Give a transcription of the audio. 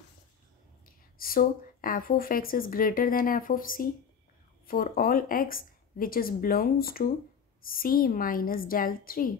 So f of x is greater than f of c for all x which is belongs to C minus del 3.